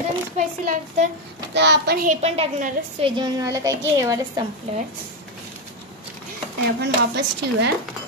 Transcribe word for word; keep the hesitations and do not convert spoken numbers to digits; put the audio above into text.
अजून स्पायसी लागतं तर आपण हे पण टाकणार शेजवानवाला, काही की हे वाला संपलं आहे. तर आपण वापस ठेवूया.